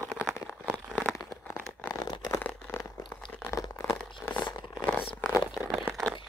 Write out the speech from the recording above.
Yes, this one.